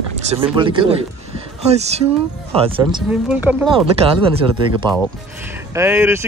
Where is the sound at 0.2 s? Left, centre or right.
Centre.